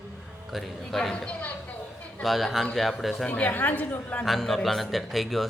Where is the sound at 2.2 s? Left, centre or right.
Centre.